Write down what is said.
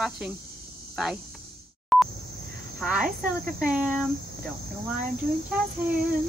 Watching. Bye. Hi, Silica fam. Don't know why I'm doing jazz hands.